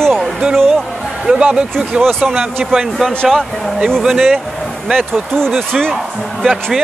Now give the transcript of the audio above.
De l'eau, le barbecue qui ressemble un petit peu à une plancha, et vous venez mettre tout dessus, faire cuire.